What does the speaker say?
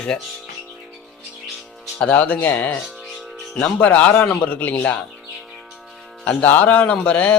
அதாவதுங்க நம்பர் 6ஆம் நம்பர் இருக்கு இல்லைங்களா, அந்த 6ஆம் நம்பரை